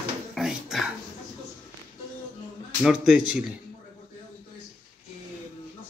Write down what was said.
Ahí está. Norte de Chile.